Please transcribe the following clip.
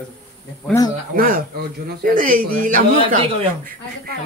Después nada. Yo no sé. Lady, la mosca.